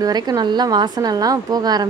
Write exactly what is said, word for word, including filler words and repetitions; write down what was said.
வரைக்கும் நல்லா வாசனைலாம் போக ஆரம்பி.